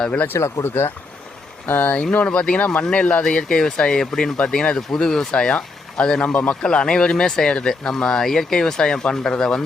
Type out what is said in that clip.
விளைச்சலை கொடுக்கும். இன்னொன்று பார்த்தீங்கன்னா மண்ணே இல்லாத இயற்கை விவசாயம் எப்படின்னு பார்த்தீங்கன்னா இது புது விவசாயம். அது நம்ம மக்கள் அனைவருமே செய்கிறது. நம்ம இயற்கை விவசாயம் பண்ணுறத வந்து.